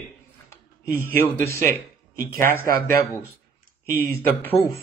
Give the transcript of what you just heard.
He healed the sick. He cast out devils. He's the proof.